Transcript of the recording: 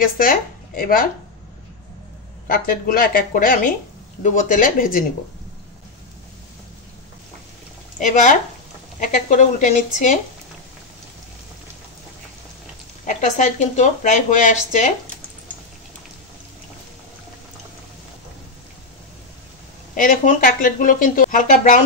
গেছে। এবার কাটলেটগুলো এক এক করে আমি ডুবো তেলে ভেজে নিব। এবার এক এক করে উল্টে নিচ্ছি। একটা সাইড কিন্তু প্রায় হয়ে আসছে। এই দেখুন কাটলেটগুলো কিন্তু হালকা ব্রাউন।